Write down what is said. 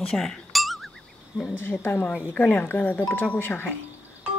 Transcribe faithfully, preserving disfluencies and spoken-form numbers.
一下，你们这些大猫一个两个的都不照顾小孩。